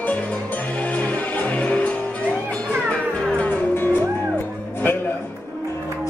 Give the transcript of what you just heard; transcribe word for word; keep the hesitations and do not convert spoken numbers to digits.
Bella.